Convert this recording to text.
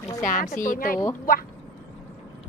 มีสามสี่ตัว ว้า